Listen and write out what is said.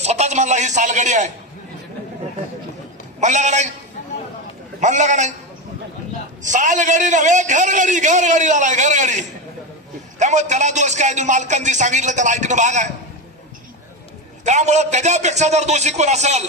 स्वतःच म्हणला ही सालगडी आहे. म्हणला का नाही? म्हणला का नाही? सालगडी नव्हे, घरगडी, घरगडी झालाय, घरगडी. त्यामुळे त्याला दोष काय? मालकांनी सांगितलं त्याला ऐकणं भाग आहे. त्यामुळे त्याच्यापेक्षा जर दोषी कोण असेल.